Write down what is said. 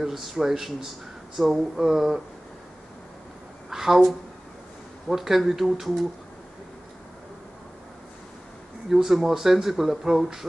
Registrations. So what can we do to use a more sensible approach?